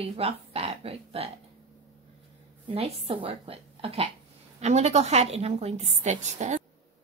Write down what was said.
Rough fabric, but nice to work with. Okay, I'm going to go ahead and I'm going to stitch this.